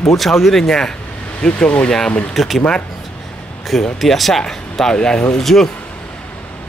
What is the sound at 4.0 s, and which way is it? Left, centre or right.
Speech, centre.